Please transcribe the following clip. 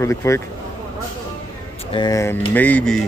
Really quick. And maybe